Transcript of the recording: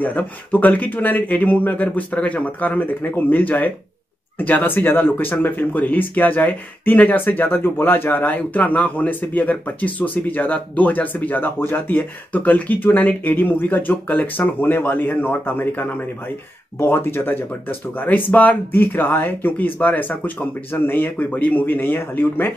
दिया था। तो कल्कि 298 AD movie में अगर उस तरह का चमत्कार हमें देखने को मिल जाए, ज्यादा से ज्यादा लोकेशन में फिल्म को रिलीज किया जाए, 3000 से ज्यादा जो बोला जा रहा है उतना ना होने से भी अगर 2500 से भी ज्यादा, 2000 से भी ज्यादा हो जाती है, तो कल्कि 298 AD movie का जो कलेक्शन होने वाली है नॉर्थ अमेरिका ना मेरे भाई, बहुत ही ज्यादा जबरदस्त होगा। और इस बार दिख रहा है क्योंकि इस बार ऐसा कुछ कंपटीशन नहीं है, कोई बड़ी मूवी नहीं है हॉलीवुड में।